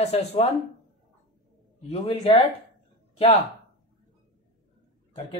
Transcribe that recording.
S1, you will get क्या करके।